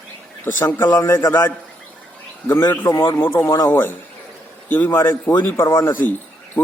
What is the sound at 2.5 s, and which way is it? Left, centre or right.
Speech, left.